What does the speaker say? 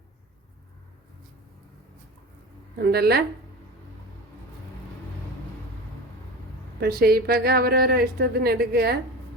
ഉണ്ടല്ലേ? ഇപ്പം ഷേപ്പൊക്കെ അവരവരെ ഇഷ്ടത്തിന് എടുക്കുക.